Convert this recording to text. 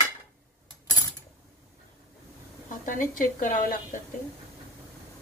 हाताने चेक करावं लागतात ते.